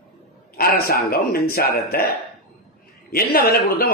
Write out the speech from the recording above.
அரசாங்கம் மின்சாரத்தை என்ன விலை கொடுத்தும்.